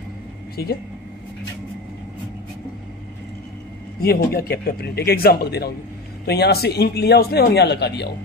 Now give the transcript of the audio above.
ठीक है, ये हो गया कैप पे प्रिंट, एक एग्जांपल दे रहा हूँ। तो यहाँ से इंक लिया उसने और यहाँ लगा दिया हो।